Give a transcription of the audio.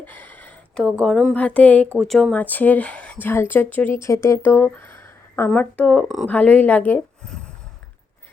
তো গরম ভাতে এই কুচো মাছের ঝাল চচ্চড়ি খেতে তো আমার তো ভালোই লাগে।